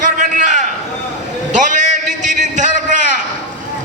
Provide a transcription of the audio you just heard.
করবেন না। দলের নীতি নির্ধারকরা।